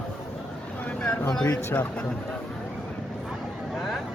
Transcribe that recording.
આ બ્રિજ છે આખો.